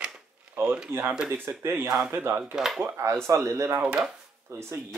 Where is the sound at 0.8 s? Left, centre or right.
Right.